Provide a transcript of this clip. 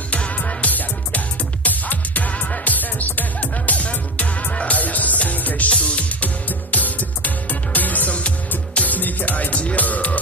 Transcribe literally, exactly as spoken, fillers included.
I think I should bring some technique idea.